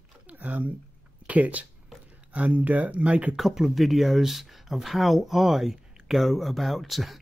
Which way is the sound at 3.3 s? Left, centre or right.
Centre.